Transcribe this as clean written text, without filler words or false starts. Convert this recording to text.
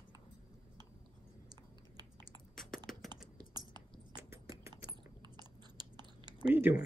What are you doing?